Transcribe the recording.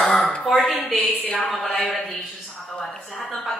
14 days, kailangan mawala yung radiation sa katawan. Tapos lahat ng pag